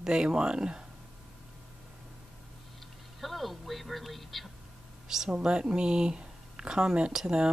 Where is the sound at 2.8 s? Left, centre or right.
Centre.